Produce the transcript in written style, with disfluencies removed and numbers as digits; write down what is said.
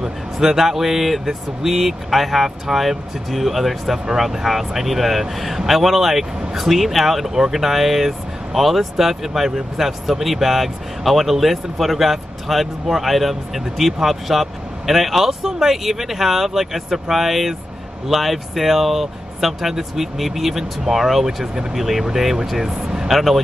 So that way this week I have time to do other stuff around the house. I want to like clean out and organize all the stuff in my room because I have so many bags. I want to list and photograph tons more items in the Depop shop. And I also might even have like a surprise live sale sometime this week, maybe even tomorrow, which is gonna be Labor Day, which is, I don't know when.